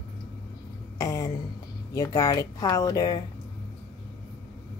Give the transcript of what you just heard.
And your garlic powder.